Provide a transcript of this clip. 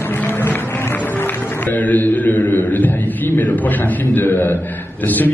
Le dernier film et le prochain film de celui.